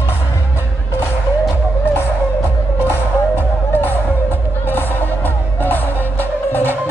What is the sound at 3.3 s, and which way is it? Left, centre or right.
Music, left.